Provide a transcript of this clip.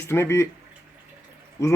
Üstüne bir uzun.